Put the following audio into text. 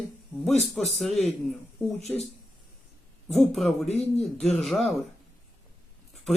Безпосередню участь в управлінні держави.